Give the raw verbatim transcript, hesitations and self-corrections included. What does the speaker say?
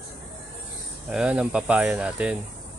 Ayan ang papaya natin.